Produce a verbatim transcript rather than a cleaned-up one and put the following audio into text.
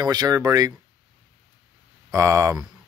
I wish everybody um,